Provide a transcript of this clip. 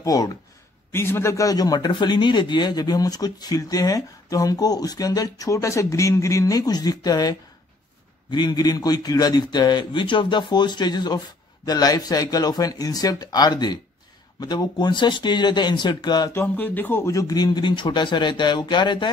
Pod. Piece मतलब क्या, जो मटरफली नहीं रहती है, जब भी हम उसको छीलते हैं तो हमको उसके अंदर छोटा सा ग्रीन ग्रीन नहीं कुछ दिखता है, ग्रीन ग्रीन कोई कीड़ा दिखता है। Which of the four stages of the life cycle of an insect are they? मतलब वो कौन सा स्टेज रहता है इंसेक्ट का? तो हमको देखो वो जो ग्रीन ग्रीन छोटा सा रहता है वो क्या रहता है?